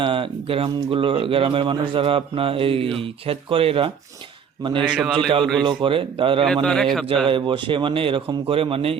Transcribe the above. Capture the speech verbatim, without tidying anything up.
গ্রামগুলো, গ্রামের মানুষ যারা আপনার এই ক্ষেত করে, এরা মানে সবজি টালগুলো করে, তারা মানে এক জায়গায় বসে মানে এরকম করে মানে।